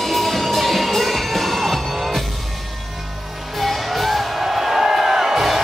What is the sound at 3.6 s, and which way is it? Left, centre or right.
Music, centre.